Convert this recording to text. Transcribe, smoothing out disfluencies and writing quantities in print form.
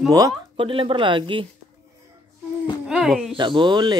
Boh, kok dilempar lagi? Boh, tak boleh.